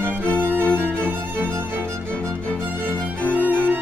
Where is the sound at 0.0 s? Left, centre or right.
Right.